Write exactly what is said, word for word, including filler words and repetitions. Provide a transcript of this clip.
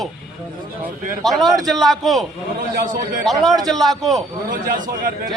పల్నాడు జిల్లాకు పల్నాడు జిల్లాకు.